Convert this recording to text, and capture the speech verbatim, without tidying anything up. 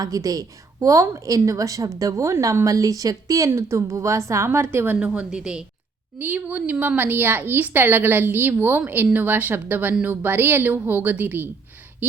ಆಗಿದೆ. ಓಂ ಎನ್ನುವ ಶಬ್ದವು ನಮ್ಮಲ್ಲಿ ಶಕ್ತಿಯನ್ನು ತುಂಬುವ ಸಾಮರ್ಥ್ಯವನ್ನು ಹೊಂದಿದೆ. ನೀವು ನಿಮ್ಮ ಮನೆಯ ಈ ಸ್ಥಳಗಳಲ್ಲಿ ಓಂ ಎನ್ನುವ ಶಬ್ದವನ್ನು ಬರೆಯಲು ಹೋಗದಿರಿ.